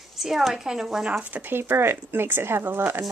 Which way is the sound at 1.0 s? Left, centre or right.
Right.